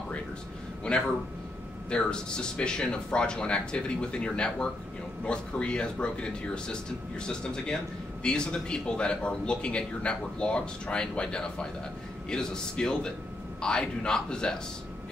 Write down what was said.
Operators. Whenever there's suspicion of fraudulent activity within your network, North Korea has broken into your systems again, these are the people that are looking at your network logs trying to identify that. It is a skill that I do not possess.